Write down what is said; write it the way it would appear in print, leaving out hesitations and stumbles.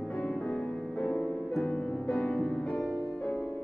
(no speech)